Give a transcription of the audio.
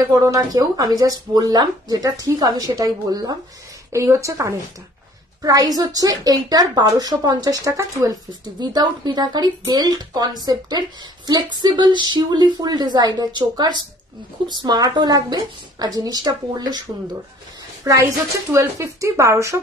করো না কেউ, আমি জাস্ট বললাম যেটা ঠিক আমি সেটাই বললাম। এই হচ্ছে কানেরটা। প্রাইস হচ্ছে এইটার 1250 টাকা, 1250, উইদাউট মিনাকারি, বেল্ট কনসেপ্টের ফ্লেক্সিবল শিউলি ফুল ডিজাইনের চোকার, খুব স্মার্টও লাগবে আর জিনিসটা পরলে সুন্দর। প্রাইস হচ্ছে 1250, 1200।